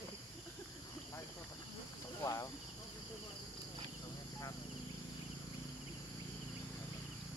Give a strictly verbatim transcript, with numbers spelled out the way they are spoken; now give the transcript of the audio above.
Quả không?